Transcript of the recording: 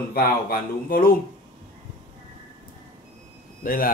Vào và núm volume. Đây là.